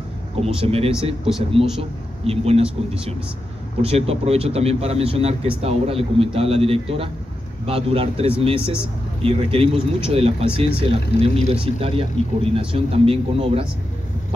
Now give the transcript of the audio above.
Como se merece, pues hermoso y en buenas condiciones. Por cierto, aprovecho también para mencionar que esta obra, le comentaba a la directora, va a durar 3 meses y requerimos mucho de la paciencia de la comunidad universitaria y coordinación también con obras.